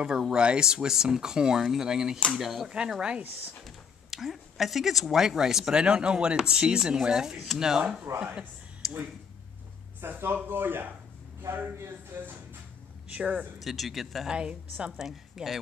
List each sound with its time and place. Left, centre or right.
0.3 s speech: centre
3.0 s a woman's voice: right
3.6 s a sound: centre
5.2 s speech: centre
8.1 s speech: right
8.8 s a sound: centre
9.9 s speech: right
13.1 s a woman's voice: right
13.6 s speech: centre
14.3 s a woman's voice: centre
15.0 s speech: centre